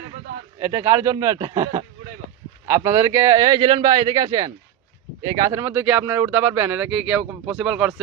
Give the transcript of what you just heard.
এটা কার জন্য? এটা আপনাদেরকে, এই জিলন ভাই এদিকে আসেন, এই গাছের মধ্যে কি আপনারা উঠতে পারবেন? এটা কি কেউ পসিবল করছে?